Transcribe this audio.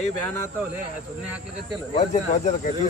Ban ಆತಾವಲೆ, ಸುಮ್ಮನೆ ಹಾಕ್ಲಿಕತ್ತಿಲ್ಲ. ವಜ್ಜ ವಜ್ಜದ.